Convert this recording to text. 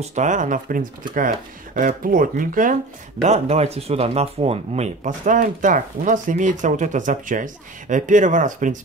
Пустая, она, в принципе, такая плотненькая. Да, давайте сюда на фон мы поставим. Так, у нас имеется вот эта запчасть. Первый раз, в принципе,